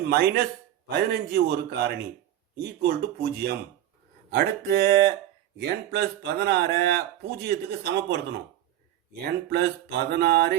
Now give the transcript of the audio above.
Minus 15 ஒரு காரணி equal to 0. அடுத்து n plus 16 பூஜ்ஜியத்துக்கு சமப்படுத்தணும். N plus 16.